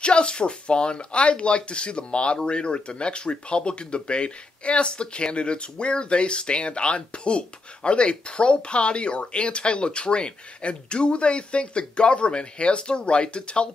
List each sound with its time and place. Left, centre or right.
0.0 s speech: left